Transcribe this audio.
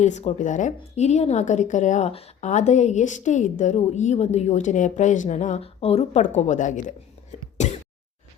ತಿಳಿಸ್ಕೊಟ್ಟಿದ್ದಾರೆ. ಹಿರಿಯ ನಾಗರಿಕರ ಆದಾಯ ಎಷ್ಟೇ ಇದ್ದರೂ ಈ ಒಂದು ಯೋಜನೆಯ ಪ್ರಯೋಜನನ ಅವರು ಪಡ್ಕೋಬೋದಾಗಿದೆ.